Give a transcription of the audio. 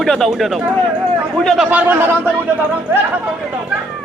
উঠে দাও, উঠে দাও, উঠে দাও, পারবেন না, রান্তার উঠে দাও, রান্তার উঠে দাও।